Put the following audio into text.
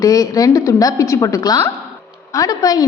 ரெண்டு துண்டாக பிச்சு போட்டுக்கலாம். அடுப்பை.